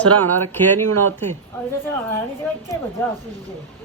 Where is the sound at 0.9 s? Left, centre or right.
Right.